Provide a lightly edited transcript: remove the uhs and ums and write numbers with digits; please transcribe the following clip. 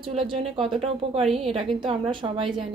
চুলের জন্য কতটা উপকারী এটা কিন্তু আমরা সবাই জানি।